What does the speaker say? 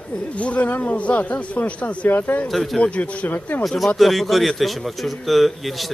Burada önemli olan zaten sonuçtan ziyade futbolcu yetiştirmek değil mi hocam? Çocukları yukarıya taşımak, çocukları geliştirmek.